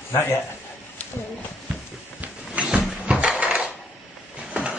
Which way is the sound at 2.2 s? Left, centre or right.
Right.